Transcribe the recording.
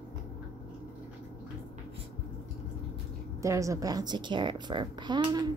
There's a bouncy carrot for a pack.